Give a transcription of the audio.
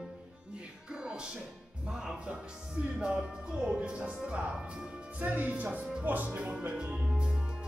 Nie groše, mám tak synagógy čas tráviť. Celý čas pošle modlení.